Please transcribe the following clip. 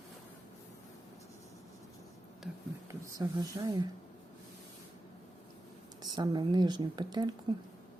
Так, тут заважає саме в нижню петельку.